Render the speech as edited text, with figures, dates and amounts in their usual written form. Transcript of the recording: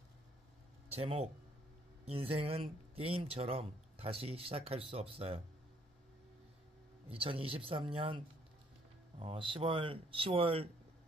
제목, 인생은 게임처럼 다시 시작할 수 없어요. 2023년 10월.